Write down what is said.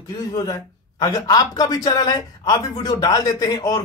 Increase हो जाए। अगर आपका भी चैनल है, आप भी वीडियो डाल देते हैं और।